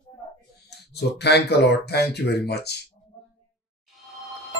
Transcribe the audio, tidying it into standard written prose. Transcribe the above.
So thank a lot. Thank you very much.